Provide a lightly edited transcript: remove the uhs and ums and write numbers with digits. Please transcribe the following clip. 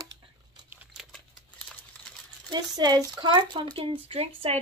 This says, carve pumpkins, drink cider.